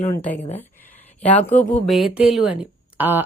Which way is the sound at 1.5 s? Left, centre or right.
Centre.